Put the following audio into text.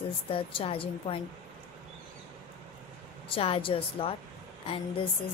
This is the charging point charger slot, and this is